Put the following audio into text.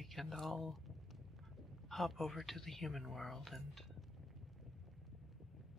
And I'll hop over to the human world and